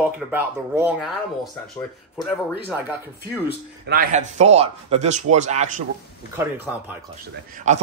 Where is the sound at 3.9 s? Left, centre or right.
Right.